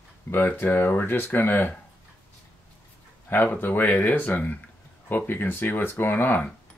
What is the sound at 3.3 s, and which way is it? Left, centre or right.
Speech, left.